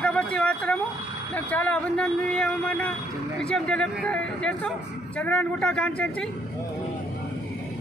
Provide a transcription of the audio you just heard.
బస్తీ వాసులము మేము చాలా అభినందనీయమైన విషయం తెలియజేస్తూ చంద్రాయణగుట్ట కాన్స్టిట్యున్సీ.